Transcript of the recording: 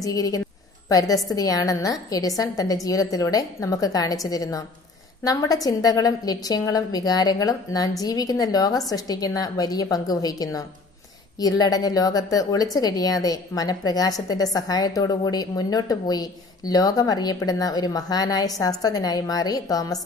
സജ്ജീകരിക്കുന്ന പരിതസ്ഥിതിയാണെന്ന് Edison തന്റെ ജീവിതത്തിലൂടെ നമുക്ക് കാണിച്ചു തരുന്നു. നമ്മുടെ ചിന്തകളും ലക്ഷ്യങ്ങളും വികാരങ്ങളും നാം ജീവിക്കുന്ന ലോകം സൃഷ്ടിക്കുന്ന വലിയ പങ്ക് വഹിക്കുന്നു. ഇരുളടഞ്ഞ ലോകത്ത് ഒളിച്ചു കഴിയാതെ മനപ്രകാശത്തിന്റെ സഹായത്തോടുകൂടി മുന്നോട്ടു പോയി ലോകമറിയപ്പെടുന്ന ഒരു മഹാനായ ശാസ്ത്രജ്ഞനായി മാറി തോമസ്.